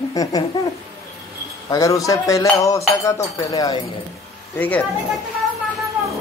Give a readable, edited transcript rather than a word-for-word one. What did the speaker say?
अगर उससे पहले हो सका तो पहले आएंगे, ठीक है।